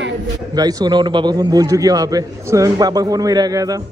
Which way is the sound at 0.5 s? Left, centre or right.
Centre.